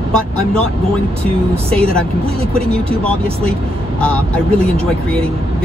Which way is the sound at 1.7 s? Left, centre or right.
Centre.